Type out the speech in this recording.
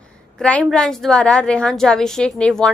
Crime branch દ્વારા રેહાન જાવેદ શેખને.